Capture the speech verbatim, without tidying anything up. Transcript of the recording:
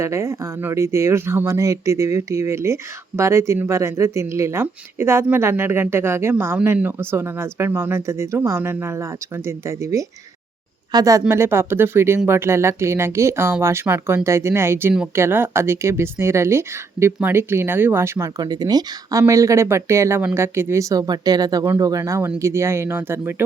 ನೋಡಿ, ದೇವ್ರ ನಾಮನೇ ಇಟ್ಟಿದ್ದೀವಿ ಟಿ ವಿಯಲ್ಲಿ. ಬಾರೆ ತಿನ್ಬಾರೆ ಅಂದರೆ ತಿನ್ನಲಿಲ್ಲ. ಇದಾದಮೇಲೆ ಹನ್ನೆರಡು ಗಂಟೆಗಾಗೆ ಮಾವಿನಹಣ್ಣು, ಸೊ ನನ್ನ ಹಸ್ಬೆಂಡ್ ಮಾವಿನಹಣ್ಣು ತಂದಿದ್ರು, ಮಾವಿನಹಣ್ಣೆಲ್ಲ ಹಚ್ಕೊಂಡು ತಿಂತಾಯಿದ್ದೀವಿ. ಅದಾದಮೇಲೆ ಪಾಪದ ಫೀಡಿಂಗ್ ಬಾಟ್ಲೆಲ್ಲ ಕ್ಲೀನಾಗಿ ವಾಶ್ ಮಾಡ್ಕೊತಾ ಇದ್ದೀನಿ. ಹೈಜಿನ್ ಮುಖ್ಯ ಅಲ್ವಾ, ಅದಕ್ಕೆ ಬಿಸಿನೀರಲ್ಲಿ ಡಿಪ್ ಮಾಡಿ ಕ್ಲೀನಾಗಿ ವಾಶ್ ಮಾಡ್ಕೊಂಡಿದ್ದೀನಿ. ಆ ಮೇಲ್ಗಡೆ ಬಟ್ಟೆ ಎಲ್ಲ ಒಣಗಾಕಿದ್ವಿ. ಸೊ ಬಟ್ಟೆ ಎಲ್ಲ ತೊಗೊಂಡು ಹೋಗೋಣ, ಒಣಗಿದೆಯಾ ಏನೋ ಅಂತ ಅಂದ್ಬಿಟ್ಟು.